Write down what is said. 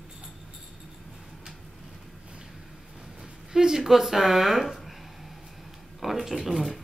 藤子さん、あれちょっと待って。